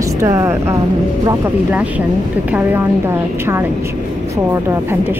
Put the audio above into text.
The Rock of Election to carry on the challenge for the petition.